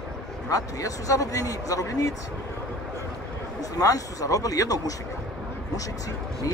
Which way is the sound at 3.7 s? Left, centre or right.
Left.